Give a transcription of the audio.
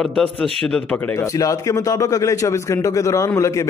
ज़बरदस्त शिद्दत पकड़ेगा। तफसीलात के मुताबिक अगले 24 घंटों के दौरान मुल्क के।